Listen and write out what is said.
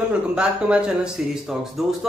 Welcome back to my channel series talks. दोस्तों,